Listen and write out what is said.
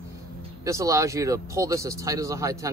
This allows you to pull this as tight as a high tension.